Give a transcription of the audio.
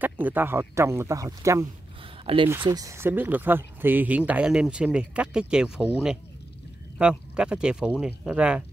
Cách người ta họ trồng, người ta họ chăm, anh em sẽ biết được thôi. Thì hiện tại anh em xem này, các cái chè phụ này, không, các cái chè phụ này nó ra.